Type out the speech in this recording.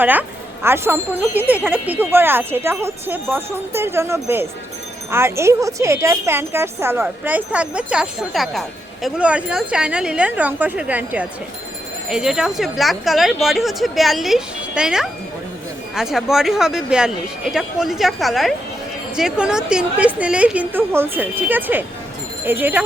করা আর সম্পূর্ণ কিন্তু এখানে পিকো করা আছে। এটা হচ্ছে বসন্তের জন্য বেস্ট। আর এই হচ্ছে এটার pant card salwar, price থাকবে 400 টাকা। এগুলো original China linen, রং কষের গ্যারান্টি আছে। এই যেটা হচ্ছে black colour, body হচ্ছে 42, তাই না? আচ্ছা, বডি হবে 42। এটা কলিজা কালার, যে কোনো 3 পিস নিলেই কিন্তু হোলসেল, ঠিক আছে? এই যে এটা।